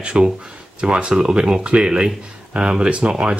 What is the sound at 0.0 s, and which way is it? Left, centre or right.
Speech, right.